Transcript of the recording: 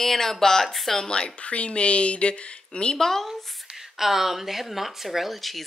And I bought some like pre-made meatballs. They have mozzarella cheese.